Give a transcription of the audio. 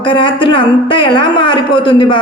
ఒక రాత్రిలో అంతా ఎలా మారిపోతుంది?